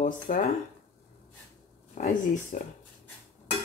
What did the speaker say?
Faz isso, ó.